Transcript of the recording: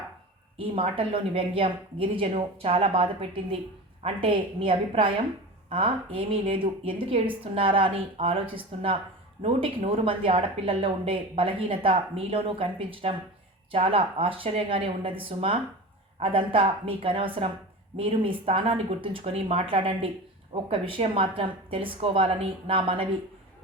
ఈ మాటల్లోని వ్యంగ్యం గిరిజను చాలా బాధ పెట్టింది. అంటే మీ అభిప్రాయం? ఏమీ లేదు. ఎందుకు ఏడుస్తున్నారా అని ఆలోచిస్తున్నా. 100కి 100 మంది ఆడపిల్లల్లో ఉండే బలహీనత మీలోనూ కనిపించడం చాలా ఆశ్చర్యంగానే ఉన్నది సుమా. అదంతా మీకు అనవసరం. మీరు మీ స్థానాన్ని గుర్తుంచుకొని మాట్లాడండి. ఒక్క విషయం మాత్రం తెలుసుకోవాలని నా మనవి.